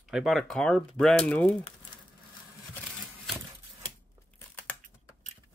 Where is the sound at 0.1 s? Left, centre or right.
Centre.